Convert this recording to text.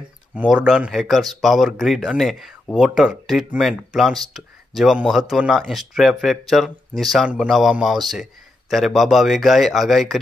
Modern hackers power grid અને water treatment plants જેવા મહત્વના ઇન્ફ્રાસ્ટ્રક્ચર નિશાન બનાવવામાં આવશે. ત્યારે બાબા વેગાએ આગાહી કરી.